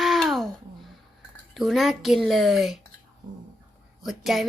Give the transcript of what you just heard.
ว ดูน่ากินเลย อดใจ